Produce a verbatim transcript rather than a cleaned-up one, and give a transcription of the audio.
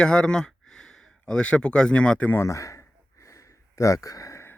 Гарно, але ще поки знімати можна. Так.